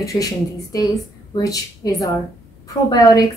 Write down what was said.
Nutrition these days, which is our probiotics.